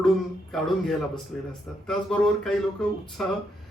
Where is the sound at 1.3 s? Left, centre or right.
Centre.